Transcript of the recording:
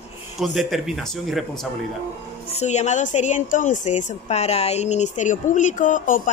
Con determinación y responsabilidad. ¿Su llamado sería entonces para el Ministerio Público o para